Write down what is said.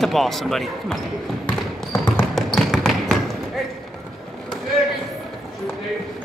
The ball, somebody. Come on.